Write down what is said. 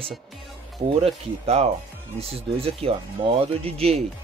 Por aqui, tá, ó. Nesses dois aqui, ó, modo DJ.